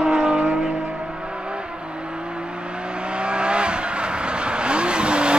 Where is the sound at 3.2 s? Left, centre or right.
Right.